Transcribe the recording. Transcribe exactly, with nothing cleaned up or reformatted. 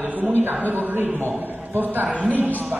Comunità noi vorremmo portare negli spazi.